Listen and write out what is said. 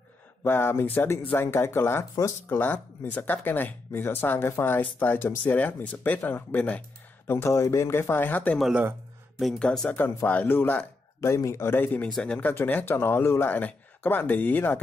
Và mình sẽ định danh cái class first class, mình sẽ cắt cái này, mình sẽ sang cái file style.css, mình sẽ paste ra bên này. Đồng thời bên cái file HTML mình sẽ cần phải lưu lại. Đây, mình ở đây thì mình sẽ nhấn Ctrl S cho nó lưu lại này. Các bạn để ý là.